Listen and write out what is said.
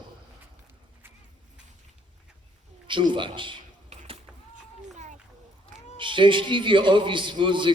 Czuwać. Szczęśliwi owi słudzy,